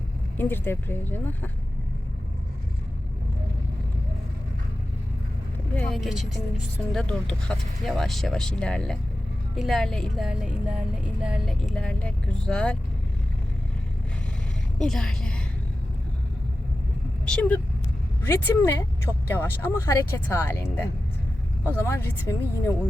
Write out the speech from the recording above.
İndir debriyajını. Heh. Yaya geçidinin üstünde durduk. Hafif yavaş yavaş ilerle. İlerle, ilerle, ilerle, ilerle, ilerle. Güzel. İlerle. Şimdi ritim ne? Çok yavaş ama hareket halinde. O zaman ritmimi yine